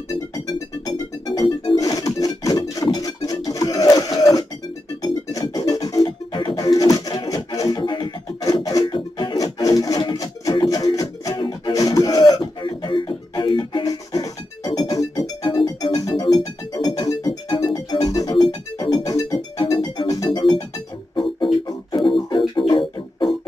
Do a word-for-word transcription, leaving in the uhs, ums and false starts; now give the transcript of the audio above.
(no speech)